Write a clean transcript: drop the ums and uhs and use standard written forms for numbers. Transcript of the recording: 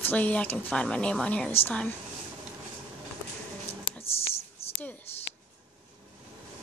Hopefully I can find my name on here this time. Let's do this.